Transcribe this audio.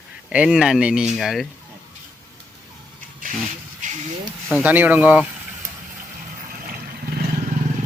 என்ன அண்ணி நீங்கள்? கொஞ்சம் தண்ணி விடுங்கோ.